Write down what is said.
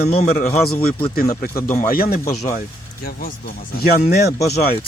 Номер газової плити, наприклад, вдома, а я не бажаю. Я у вас вдома зараз. Я не бажаю.